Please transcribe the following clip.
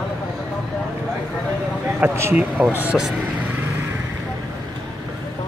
अच्छी और सस्ती।